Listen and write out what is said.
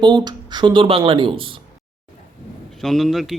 Report, সুন্দর Bangla news. চন্দনদার কি?